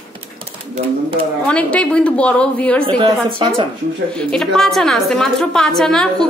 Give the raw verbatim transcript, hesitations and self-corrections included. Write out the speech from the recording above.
অনেকটাই কিন্তু বড় ভিউয়ার্স দেখতে পাচ্ছেন। এটা পাঁচ আনা আছে, মাত্র পাঁচ আনা। খুব।